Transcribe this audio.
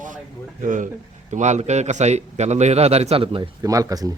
ते मालक कसा आहे, त्याला लय रहदारी चालत नाही ते मालकासनी.